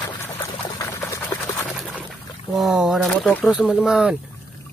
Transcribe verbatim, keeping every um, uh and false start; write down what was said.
Wow, ada motocross teman-teman.